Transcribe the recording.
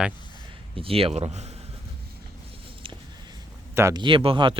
євро. Так, є багато.